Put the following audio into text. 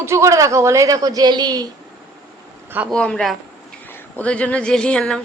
উঁচু করে দেখো, বলে এই দেখো জেলি খাবো আমরা, ওদের জন্য জেলি আনলাম।